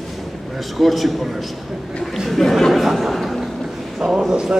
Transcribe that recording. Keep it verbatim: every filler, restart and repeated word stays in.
Preskoči po nešto. Samo za.